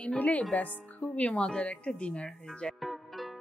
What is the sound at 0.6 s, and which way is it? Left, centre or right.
A woman's voice, left.